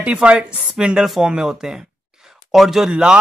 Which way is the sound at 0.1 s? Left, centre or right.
Centre.